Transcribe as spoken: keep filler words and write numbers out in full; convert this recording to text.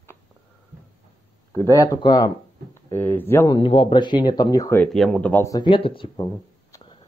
Когда я только э, сделал на него обращение, там не хейт, я ему давал советы, типа, ну,